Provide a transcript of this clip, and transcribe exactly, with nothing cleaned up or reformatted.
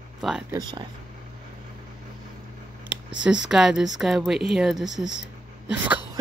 Five. There's five. It's this guy, this guy right here. This is.